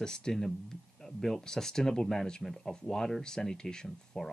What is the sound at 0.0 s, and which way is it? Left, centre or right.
Speech, centre.